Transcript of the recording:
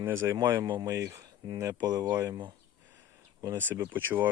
Не займаємо ми їх, не поливаємо. Вони себе почувають.